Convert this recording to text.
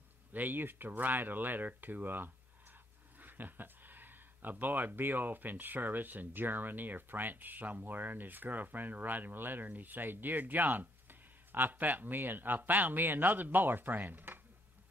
They used to write a letter to a boy be off in service in Germany or France somewhere, and his girlfriend would write him a letter, and he'd say, "Dear John, I found me another boyfriend."